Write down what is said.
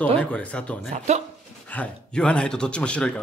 糖ね、これ砂糖ね。砂糖。はい。言わないとどっちも白いから。